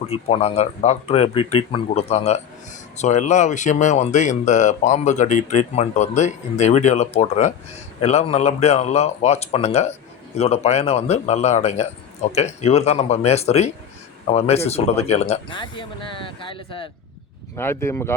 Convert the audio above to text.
Hospital போனாங்க, doctor எப்படி treatment கொடுத்தாங்க, ஸோ எல்லா விஷயமே வந்து இந்த பாம்பு கடி ட்ரீட்மெண்ட் வந்து இந்த வீடியோவில் போடுறேன். எல்லோரும் நல்லபடியாக நல்லா வாட்ச் பண்ணுங்கள். இதோட பயனை வந்து நல்லா அடைங்க. ஓகே, இவர் தான் நம்ம மேஸ்திரி. நம்ம மேஸ்திரி சொல்கிறத கேளுங்க. ஞாயிற்றுக்கிழமை காலையில் சார். ஞாயிற்றுக்கிழமை.